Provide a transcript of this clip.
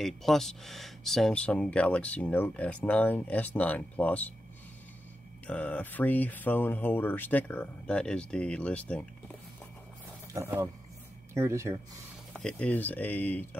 8 Plus, Samsung Galaxy Note S9, S9 Plus, free phone holder sticker. That is the listing. Here it is here. It is a